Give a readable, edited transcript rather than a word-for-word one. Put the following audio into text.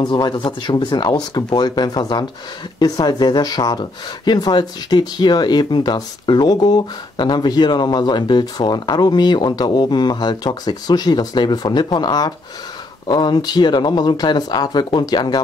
Und so weiter. Das hat sich schon ein bisschen ausgebeult beim Versand. Ist halt sehr, sehr schade. Jedenfalls steht hier eben das Logo. Dann haben wir hier dann nochmal so ein Bild von Arumi und da oben halt Toxic Sushi, das Label von Nippon Art. Und hier dann nochmal so ein kleines Artwork und die Angabe.